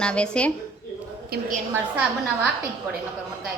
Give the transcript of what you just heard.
બનાવે છે, કેમ કે એને મારે ચા બનાવવા આપવી જ પડે, નકર મને કાંઈ.